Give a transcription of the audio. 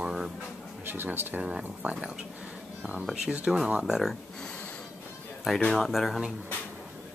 Or she's going to stay the night, we'll find out. But she's doing a lot better. Are you doing a lot better, honey?